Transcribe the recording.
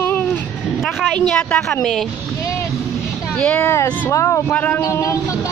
Kakain yata kami. Yes. Yes. Wow, parang.